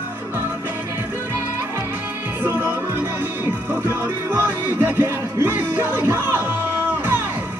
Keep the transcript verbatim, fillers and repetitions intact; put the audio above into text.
その胸に誇りを抱け。一緒に GO!